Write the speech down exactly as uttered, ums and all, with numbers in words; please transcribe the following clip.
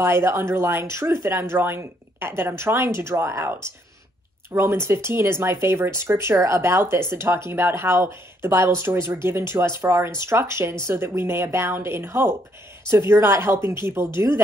By the underlying truth that I'm drawing, that I'm trying to draw out. Romans fifteen is my favorite scripture about this and talking about how the Bible stories were given to us for our instruction so that we may abound in hope. So if you're not helping people do